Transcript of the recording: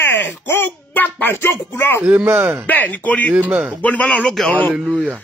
Kó gbà pàǹtí òkùnkùn lọ. Amen. Bẹ́ẹ̀ ni kò rí. Amen. Ògo ni f'Ọlọ́run lókè ọ̀run. Hallelujah.